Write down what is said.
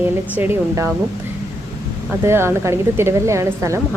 ഏലച്ചെടി ഉണ്ടാകും. അത് ആണ് കാണിക്കുന്നത്. തിരുവല്ലയാണ് സ്ഥലം.